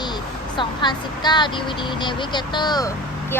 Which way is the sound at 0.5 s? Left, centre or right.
Centre.